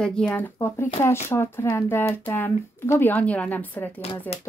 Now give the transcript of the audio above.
Egy ilyen paprikásat rendeltem. Gabi annyira nem szereti, én azért.